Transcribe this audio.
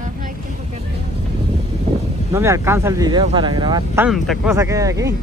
Ajá, hay que enfocar todo. No me alcanza el video para grabar tanta cosa que hay aquí.